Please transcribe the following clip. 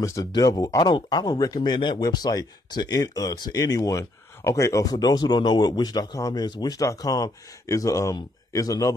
Is the devil. I don't recommend that website to anyone. Okay, for those who don't know what Wish.com is, Wish.com is another.